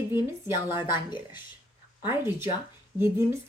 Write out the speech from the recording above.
Yediğimiz yağlardan gelir. Ayrıca yediğimiz